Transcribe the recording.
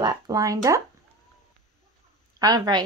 Lined up. All right.